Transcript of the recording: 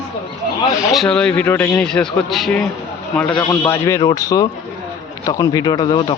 চলো এই ভিডিওটা এখানেই শেষ করছি। মালটা যখন বাজবে রোড শো, তখন ভিডিওটা দেবো। তখন।